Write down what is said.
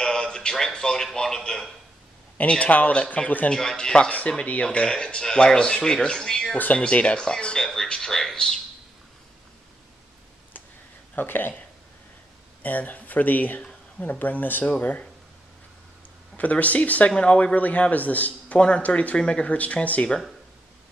The drink voted one of the Any tile that comes within proximity of the wireless reader will send the data across. Beverage craze. Okay, and for the, I'm going to bring this over. For the receive segment, all we really have is this 433 megahertz transceiver.